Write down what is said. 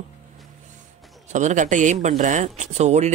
So அப்போ தான் கரெக்டாக எய்ம் பண்ணுறேன். ஸோ ஓடி.